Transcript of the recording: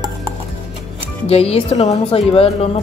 Y ahí esto lo vamos a llevar al horno.